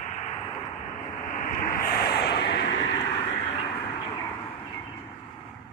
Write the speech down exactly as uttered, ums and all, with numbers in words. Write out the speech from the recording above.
(no speech)